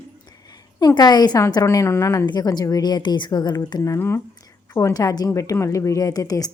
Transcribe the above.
ఇంకా ఈ సంవత్సరం నేను ఉన్నాను, అందుకే కొంచెం వీడియో తీసుకోగలుగుతున్నాను. ఫోన్ ఛార్జింగ్ పెట్టి మళ్ళీ వీడియో అయితే తీస్తాను.